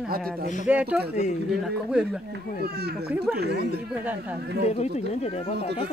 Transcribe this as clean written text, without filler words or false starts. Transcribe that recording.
Ageni betu, ndina kugwirua. Ukwigua? Ibwega nkatho. Ndiro itu inya njira.